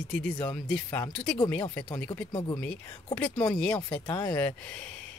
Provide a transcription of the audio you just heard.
Des hommes, des femmes, tout est gommé en fait, on est complètement gommé, complètement nié en fait. Hein.